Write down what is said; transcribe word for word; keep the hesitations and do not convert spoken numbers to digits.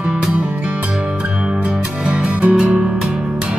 (no speech)